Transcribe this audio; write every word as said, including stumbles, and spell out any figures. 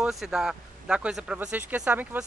Doce, dá, dá coisa pra vocês, porque sabem que vocês